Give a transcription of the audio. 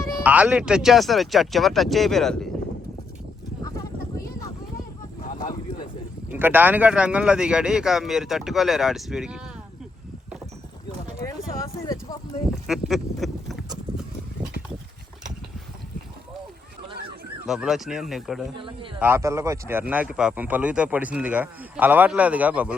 వాళ్ళు టచ్ చేస్తారు వచ్చి, అటు చివరి టచ్ అయిపోయారు వాళ్ళు. ఇంకా డానిగాడు రంగంలో దిగాడు, ఇక మీరు తట్టుకోలేరు ఆడి స్పీడ్కి. బొబ్బలు వచ్చినాయి నీకు కూడా. ఆ పిల్లకు వచ్చినాయి. అర్నాకి పాపం పలుగుతో పొడిసిందిగా, అలవాట్లేదుగా బొబ్బలు.